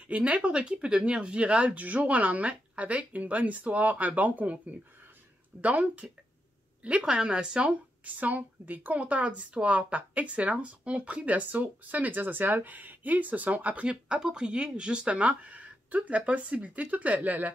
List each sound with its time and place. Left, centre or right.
0.1 s speech: right
8.0 s speech: right
13.8 s speech: centre; by 17.5 s right